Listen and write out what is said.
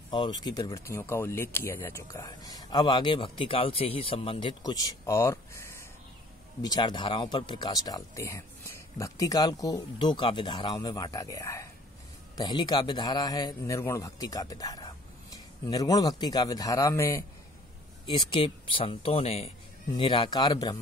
और उसकी प्रवृत्तियों का उल्लेख किया जा चुका है। अब आगे भक्तिकाल से ही संबंधित कुछ और विचारधाराओं पर प्रकाश डालते हैं। भक्तिकाल को दो काव्यधाराओं में बांटा गया है। पहली काव्यधारा है निर्गुण भक्ति काव्यधारा। निर्गुण भक्ति काव्यधारा में इसके संतों ने निराकार ब्रह्म।